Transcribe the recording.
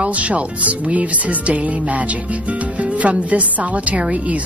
Schultz weaves his daily magic. From this solitary easel.